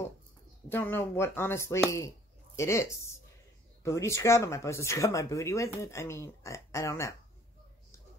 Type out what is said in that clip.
Don't know what honestly it is. Booty scrub? Am I supposed to scrub my booty with it? I mean, I don't know.